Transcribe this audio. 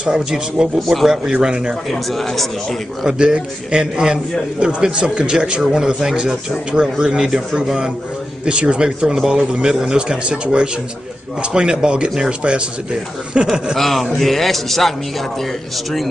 How would you? What route were you running there? It was actually a dig route. A dig, and there's been some conjecture. One of the things that Terrell really need to improve on this year is maybe throwing the ball over the middle in those kind of situations. Explain that ball getting there as fast as it did. Yeah, it actually shocked me. It got there extremely.